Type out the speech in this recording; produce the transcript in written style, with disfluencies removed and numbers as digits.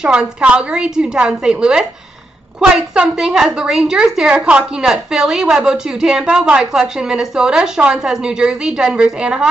Sean's Calgary, Toontown St. Louis. Quite Something has the Rangers, Derek Hockey Nut Philly, Webbo 2 Tampa, Y Collection Minnesota, Sean's has New Jersey, Denver's Anaheim.